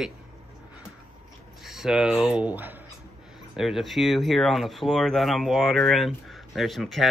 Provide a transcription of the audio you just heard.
So there's a few here on the floor that I'm watering. There's some